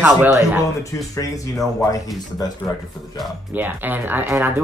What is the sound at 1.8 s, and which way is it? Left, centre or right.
Speech, left.